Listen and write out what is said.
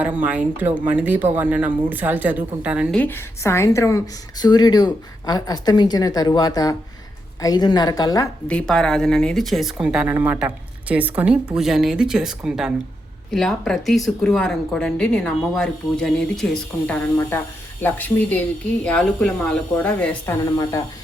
మా ఇంట్లో మణిదీప వర్ణన 3 సార్లు చదువుకుంటానండి. సాయంత్రం సూర్యుడు అస్తమించిన తరువాత 5:30 కల్లా దీపారాధన అనేది చేసుకుంటానన్నమాట. చేసుకొని పూజ అనేది చేసుకుంటాను. ఇలా ప్రతి శుక్రవారం కూడా అండి నేను అమ్మవారి పూజ అనేది చేసుకుంటానన్నమాట. లక్ష్మీదేవికి యాలకుల మాల కూడా వేస్తానన్నమాట.